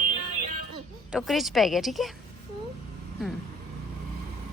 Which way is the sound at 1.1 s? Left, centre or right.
Centre.